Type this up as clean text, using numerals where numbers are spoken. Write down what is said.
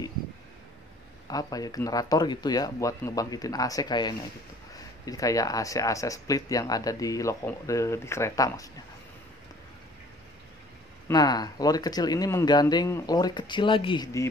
apa ya, generator gitu ya, buat ngebangkitin AC kayaknya gitu. Jadi kayak AC-AC split yang ada di kereta maksudnya. Nah, lori kecil ini menggandeng lori kecil lagi di